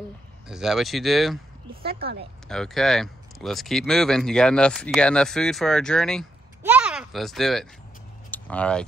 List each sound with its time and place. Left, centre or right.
0.5 s speech: centre
1.9 s speech: right
2.4 s speech: centre